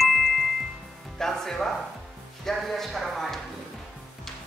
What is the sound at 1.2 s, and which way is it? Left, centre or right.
Music, centre.